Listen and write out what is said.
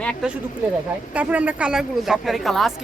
একটা শুধু খুলে দেখাই, তারপর আমরা কালারগুলো দেখাই। সবটারই কালার।